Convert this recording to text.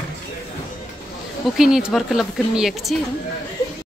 وكاينين تبارك الله بكمية كثيرة.